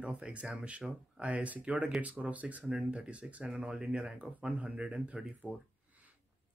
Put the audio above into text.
Of ExamAssure. I secured a GATE score of 636 and an All India rank of 134.